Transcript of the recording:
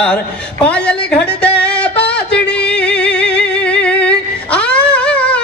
पायल घड़ दे बाजणी।